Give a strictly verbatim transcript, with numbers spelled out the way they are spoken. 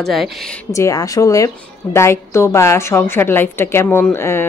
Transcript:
যায় যে আসলে দায়িত্ব বা সংসার লাইফটা কেমন।